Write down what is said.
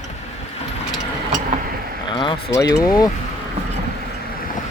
อ้าวสวยอยู่